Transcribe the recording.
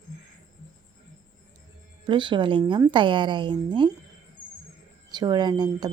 ఇప్పుడు శివలింగం తయారైంది. చూడండి ఎంత.